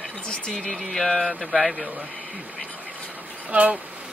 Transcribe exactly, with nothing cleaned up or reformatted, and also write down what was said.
Dit is die die, die uh, erbij wilde. Hallo.